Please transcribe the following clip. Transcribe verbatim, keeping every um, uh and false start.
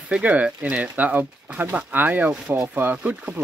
Figure in it that I've had my eye out for for a good couple.